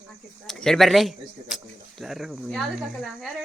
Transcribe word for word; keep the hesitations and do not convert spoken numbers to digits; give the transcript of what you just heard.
ಸರಿ ಬರ್ಲಿ.